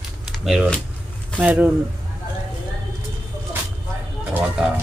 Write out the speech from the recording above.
Maroon. Maroon. తర్వాత.